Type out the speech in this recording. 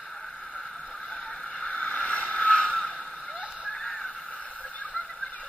(no speech)